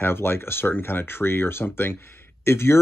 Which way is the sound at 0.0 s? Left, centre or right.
Left.